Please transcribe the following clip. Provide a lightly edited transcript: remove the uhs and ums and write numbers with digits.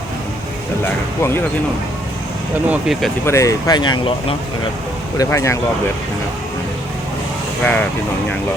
ตลาดก็กว้างอยู่ครับพี่น้อง แล้วนัวปีก็สิบ่ได้พายางเลาะเนาะนะครับบ่ได้พายางเลาะเบิดนะครับ พาพี่น้องยางเลาะ